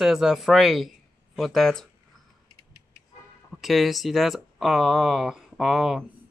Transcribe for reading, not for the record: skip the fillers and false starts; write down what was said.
Is free for that. Okay, see that? Oh.